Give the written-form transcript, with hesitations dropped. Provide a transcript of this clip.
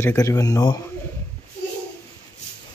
करीबन 9।